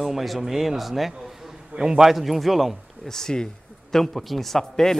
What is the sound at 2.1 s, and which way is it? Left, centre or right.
Speech, centre.